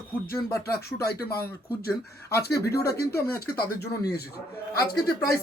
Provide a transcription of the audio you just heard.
খুঁজছেন বা tracksuit item খুঁজছেন, আজকে ভিডিওটা কিন্তু আমি আজকে তাদের জন্য নিয়ে এসেছি। আজকে যে প্রাইস।